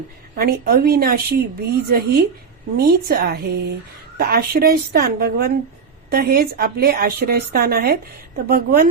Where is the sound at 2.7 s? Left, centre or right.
Right.